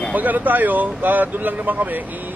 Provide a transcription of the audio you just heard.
Mag-ano tayo, doon lang naman kami.